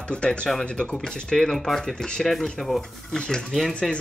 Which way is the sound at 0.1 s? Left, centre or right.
Left.